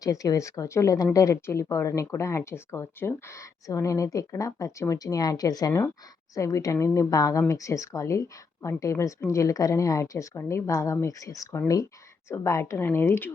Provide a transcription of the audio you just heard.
చేసి వేసుకోవచ్చు, లేదంటే రెడ్ చిల్లీ పౌడర్ని కూడా యాడ్ చేసుకోవచ్చు. సో నేనైతే ఇక్కడ పచ్చిమిర్చిని యాడ్ చేశాను. సో వీటన్నిటిని బాగా మిక్స్ చేసుకోవాలి. 1 టేబుల్ స్పూన్ జీలకర్రని యాడ్ చేసుకోండి, బాగా మిక్స్ చేసుకోండి. సో బ్యాటర్ అనేది.